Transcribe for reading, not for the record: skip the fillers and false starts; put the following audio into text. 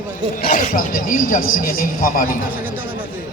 প্রান্তে নীল জার্সি নিয়ে নীলফামারী।